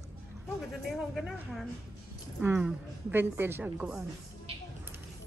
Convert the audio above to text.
Oh, ganda niya akong ganahan. Vintage ang kuan.